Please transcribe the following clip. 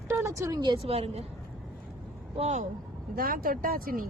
சுருங்கியாச்சு பாருங்க. வாவ், இதான் தொட்டாச்சு நீ.